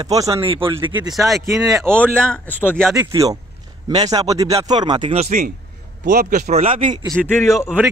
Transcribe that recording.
Εφόσον η πολιτική της ΑΕΚ είναι όλα στο διαδίκτυο, μέσα από την πλατφόρμα, τη γνωστή, που όποιος προλάβει εισιτήριο βρήκε.